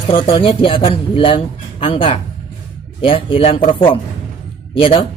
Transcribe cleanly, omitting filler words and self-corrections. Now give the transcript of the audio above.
Throttle-nya dia akan hilang angka ya, hilang perform ya toh.